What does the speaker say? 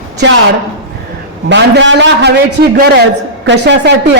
4. मांजराला हवेची गरज कशासाठी?